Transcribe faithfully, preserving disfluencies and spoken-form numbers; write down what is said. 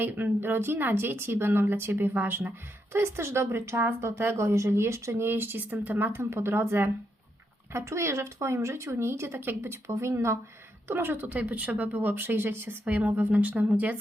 Rodzina, dzieci będą dla Ciebie ważne. To jest też dobry czas do tego, jeżeli jeszcze nie jest Ci z tym tematem po drodze, a czuję, że w Twoim życiu nie idzie tak, jak być powinno, to może tutaj by trzeba było przyjrzeć się swojemu wewnętrznemu dziecku.